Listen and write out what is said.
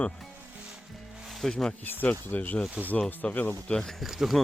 Ktoś ma jakiś cel tutaj, że to zostawia, no bo to jak kto.